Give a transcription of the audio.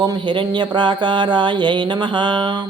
ఓం హిరణ్యప్రాకారాయై నమః.